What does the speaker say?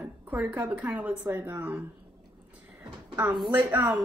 Quarter cup, it kind of looks like